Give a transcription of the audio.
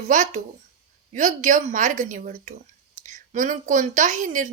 तेव्हा तो योग्य मार्ग निवडतो. म्हणून कोणताही निर्णय.